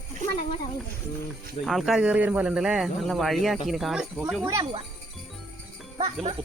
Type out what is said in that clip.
ആൾക്കാർ കയറി വരും പോലെ ഉണ്ടല്ലേ, നല്ല വഴിയാക്കീന് കാട്.